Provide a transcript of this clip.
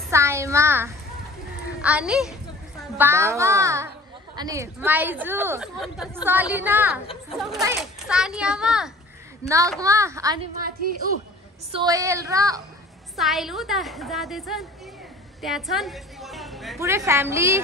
साइमा अनि बाबा अनि माइजू सलिना खै सानियामा नगमा अनि माथि ऊ सोहेल र साहिल उता जाँदैछन्, त्यहाँ छन् पुरै फ्यामिली।